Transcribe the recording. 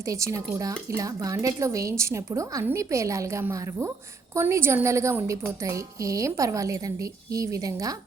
తెచ్చినా కూడా ఇలా బాండెట్లో వేయించినప్పుడు అన్ని పేలాలుగా మారవు, కొన్ని జొన్నలుగా ఉండిపోతాయి. ఏం పర్వాలేదండి. ఈ విధంగా.